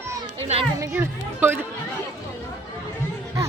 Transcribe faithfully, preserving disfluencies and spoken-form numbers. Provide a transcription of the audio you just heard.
এই নাকে নাকি।